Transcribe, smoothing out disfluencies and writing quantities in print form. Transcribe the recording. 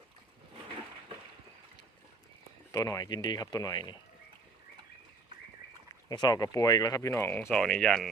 ตัวหน่อยกินดีครับตัวหน่อยนี่ ของเสากับป่วยอีกแล้วครับพี่น้องของเสานี่ยัน